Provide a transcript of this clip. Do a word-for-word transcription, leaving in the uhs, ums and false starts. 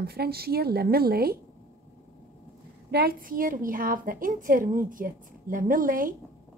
Circumferential lamellae. Right here we have the intermediate lamellae.